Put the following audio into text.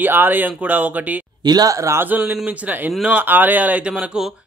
ఈ ఆలయం కూడా ఒకటి. ఇలా రాజులు నిర్మించిన ఎన్నో ఆలయాలు అయితే మనకు.